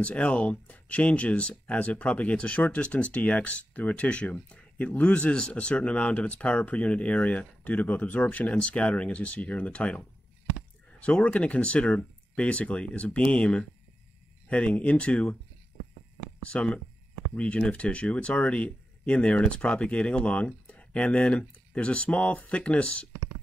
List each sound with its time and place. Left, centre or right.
0.0 s speech: left
16.4 s speech: centre